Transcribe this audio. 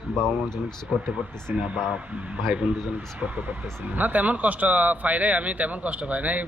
বাবা মার জন্য কিছু করতে পারতেছি না বা ভাই বোনদের জন্য কিছু করতে পারতেছি না? না, তেমন কষ্ট পাই নাই আমি, তেমন কষ্ট পাই নাই।